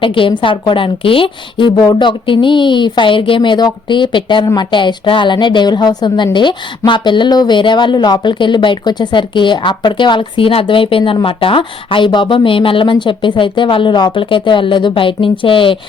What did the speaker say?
Games ఆడుకోవడానికి. ఈ board ఒకటిని ఫైర్ గేమ్ ఏదో ఒకటి పెట్టారనమాట ఎక్స్ట్రా. అలానే డెవిల్ హౌస్ ఉందండి. మా పిల్లలు వేరే వాళ్ళు లోపలికి వెళ్ళి బయటకు వచ్చేసరికి అప్పటికే వాళ్ళకి సీన్ అర్థమైపోయింది అనమాట. అయ్యి బాబా మేము వెళ్ళమని చెప్పేసి అయితే వాళ్ళు లోపలికైతే వెళ్ళలేదు, బయట నుంచే.